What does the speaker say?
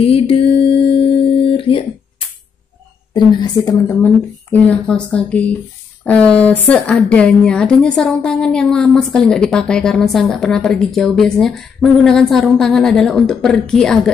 Tidur ya. Terima kasih teman-teman. Inilah kaos kaki seadanya. Adanya sarung tangan yang lama sekali nggak dipakai karena saya nggak pernah pergi jauh. Biasanya menggunakan sarung tangan adalah untuk pergi agak.